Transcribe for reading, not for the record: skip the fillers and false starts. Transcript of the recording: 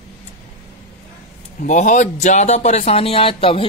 बहुत ज्यादा परेशानी आए तभी।